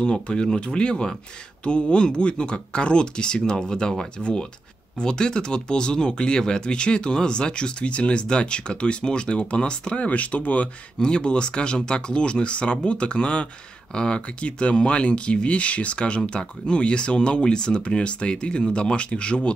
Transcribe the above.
Повернуть влево, то он будет, ну как, короткий сигнал выдавать, вот. Вот этот вот ползунок левый отвечает у нас за чувствительность датчика, то есть можно его понастраивать, чтобы не было, скажем так, ложных сработок на какие-то маленькие вещи, скажем так, ну, если он на улице, например, стоит, или на домашних животных.